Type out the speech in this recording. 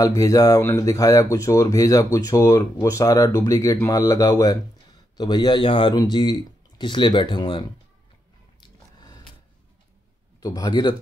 भेजा, उन्होंने दिखाया कुछ और, भेजा कुछ और, वो सारा डुप्लीकेट माल लगा हुआ है। तो भैया यहाँ अरुण जी किस लिए बैठे हुए हैं? तो भागीरथ।